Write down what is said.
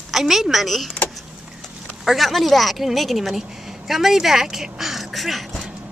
I made money. Or got money back. I didn't make any money. Got money back. Oh, crap.